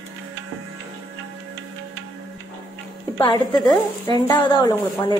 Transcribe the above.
இப்போ அடுத்தது ரெண்டாவதாக உள்ளவங்களுக்கு வந்து.